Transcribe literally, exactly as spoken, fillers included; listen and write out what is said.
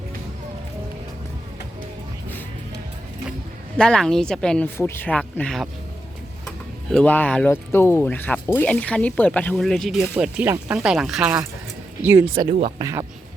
ด้านหลังนี้จะเป็น food truck นะครับ หรือว่ารถตู้นะครับ อุ้ยอันนี้คันนี้เปิดประทุนเลยทีเดียวเปิดที่หลังตั้งแต่หลังคา ยืนสะดวกนะครับ